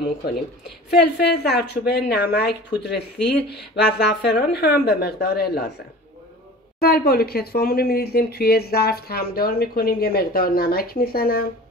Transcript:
کنیم. فلفل، زردچوبه، نمک، پودر سیر و زعفران هم به مقدار لازم. اول بالو کتفامون رو می‌ریزیم توی ظرف، طعمدار می‌کنیم. یه مقدار نمک می‌زنم.